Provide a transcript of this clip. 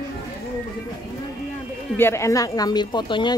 Biar enak ngambil fotonya.